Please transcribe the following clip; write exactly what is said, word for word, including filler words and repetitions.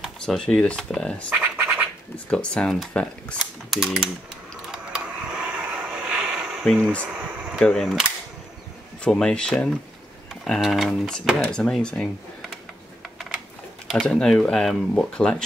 So I'll show you this first. It's got sound effects, the wings go in formation, and yeah, it's amazing. I don't know um, what collection.